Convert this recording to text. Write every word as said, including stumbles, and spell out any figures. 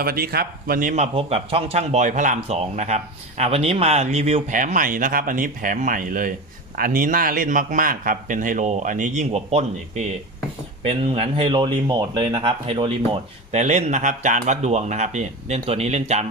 สวัสดีครับ วันนี้มาพบกับช่องช่างบอยพระรามสองนะครับอ่าวันนี้มารีวิวแผงใหม่นะครับ อันนี้แผงใหม่เลย อันนี้น่าเล่นมากๆครับ เป็นไฮโล อันนี้ยิ่งกว่าปล้นอีกพี่ เป็นเหมือนไฮโลรีโมทเลยนะครับไฮโลรีโมทแต่เล่นนะครับ จานวัดดวงนะครับพี่เล่นตัวนี้เล่นจาน